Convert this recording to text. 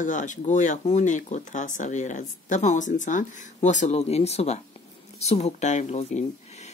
गाश गोया होने को था सवेरा। दपान ओस इंसान वह लोग इन सुबह, सुबह टाइम लोग इन।